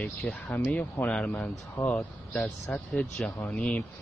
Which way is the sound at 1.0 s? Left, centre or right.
Centre.